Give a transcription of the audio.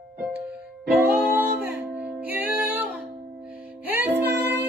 All that you want is my